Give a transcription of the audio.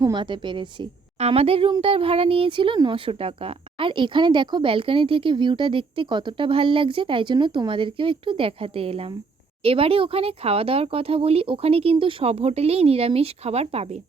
ঘুমাতে পেরেছি। আমাদের রুমটার ভাড়া নিয়েছিল 900 টাকা। আর এখানে দেখো ব্যালকনি থেকে ভিউটা দেখতে কতটা ভাল লাগছে, তাই জন্য তোমাদেরকেও একটু দেখাতে এলাম। এবারে ওখানে খাওয়া দাওয়ার কথা বলি, ওখানে কিন্তু সব হোটেলেই নিরামিষ খাবার পাবে।